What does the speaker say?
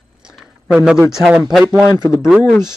Another talent pipeline for the Brewers.